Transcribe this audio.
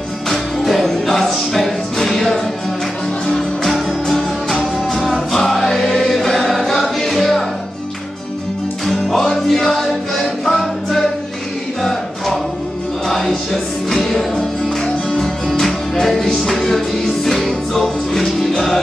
Denn das schmeckt mir. Freiberger Bier und die altbekannten Lieder, komm, reich es mir, denn ich spür die Sehnsucht wieder.